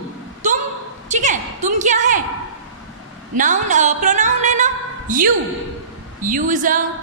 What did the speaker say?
तुम, ठीक है, तुम क्या है? नाउन, प्रोनाउन है ना। You, you is a